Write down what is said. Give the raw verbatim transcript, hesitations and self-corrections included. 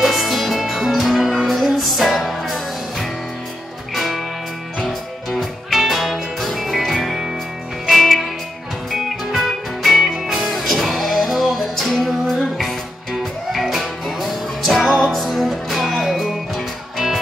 It's the cool inside. Cat on a tin roof, dogs in the aisle.